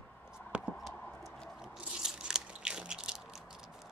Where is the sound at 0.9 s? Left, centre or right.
Centre.